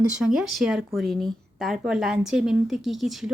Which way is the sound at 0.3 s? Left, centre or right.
Centre.